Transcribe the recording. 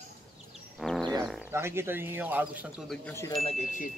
Ayan. Nakikita niyo yung agos ng tubig, doon sila nag-exit.